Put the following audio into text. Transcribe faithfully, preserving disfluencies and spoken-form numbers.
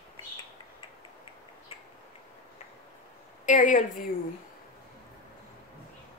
Aerial view.